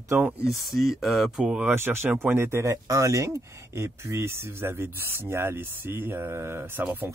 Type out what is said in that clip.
Ici pour rechercher un point d'intérêt en ligne. Et puis, si vous avez du signal ici, ça va fonctionner.